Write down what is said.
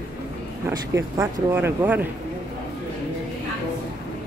Acho que é 4 horas agora.